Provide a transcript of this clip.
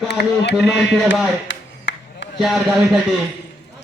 आणि सीमारेषेच्या बाहेर 4 धावेसाठी.